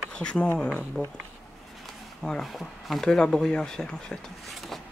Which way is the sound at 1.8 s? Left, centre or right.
Centre.